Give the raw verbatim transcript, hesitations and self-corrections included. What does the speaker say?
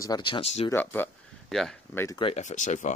I've had a chance to do it up, but yeah, made a great effort so far.